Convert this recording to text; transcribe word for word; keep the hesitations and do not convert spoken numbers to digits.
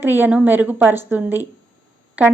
క్రియను మెరుగుపరుస్తుంది.